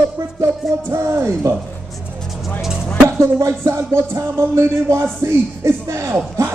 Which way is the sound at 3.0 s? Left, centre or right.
Right.